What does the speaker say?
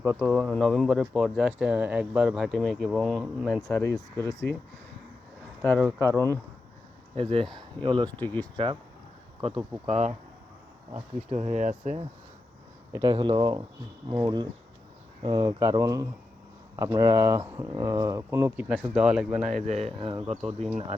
গত নভেম্বরের পর জাস্ট একবার ভাইটামিক এবং ম্যানসার ইউজ করেছি। তার কারণ এই যে yellow sticky strap, কত পোকা আকৃষ্ট হয়ে আছে, এটাই হলো মূল কারণ। আপনারা কোনো কীটনাশক দেওয়া লাগবে না। এই যে গত দিন।